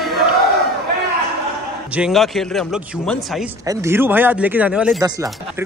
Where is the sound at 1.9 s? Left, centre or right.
Centre.